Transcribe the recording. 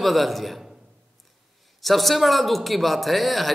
बदल दिया। सबसे बड़ा दुख की बात है।